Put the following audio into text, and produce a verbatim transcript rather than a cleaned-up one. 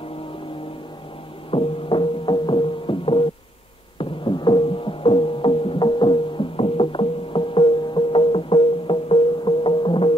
(no speech)